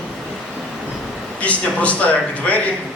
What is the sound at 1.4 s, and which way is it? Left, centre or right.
Speech, left.